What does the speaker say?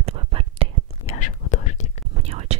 Твой портрет. Я же художник. Мне очень.